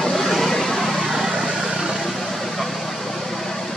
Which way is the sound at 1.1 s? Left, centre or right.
Centre.